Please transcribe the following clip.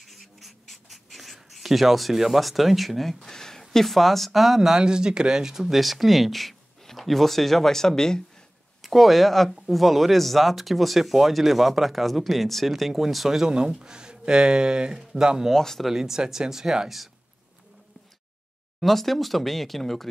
Que já auxilia bastante, né? E faz a análise de crédito desse cliente. E você já vai saber qual é o valor exato que você pode levar para a casa do cliente, se ele tem condições ou não da amostra ali de R$ 700. Nós temos também aqui no meu